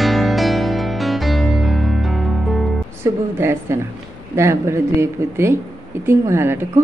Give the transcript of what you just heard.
සුබ උදෑසනක්. දයාබර දුවේ පුතේ, ඉතින් ඔයාලට.